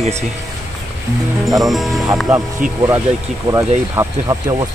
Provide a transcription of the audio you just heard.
গেছি, কারণ ভাবলাম কি করা যায় কি করা যায়, ভাবতে ভাবতে অবস্থা।